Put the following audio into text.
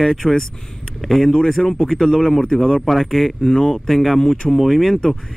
Ha hecho es endurecer un poquito el doble amortiguador para que no tenga mucho movimiento.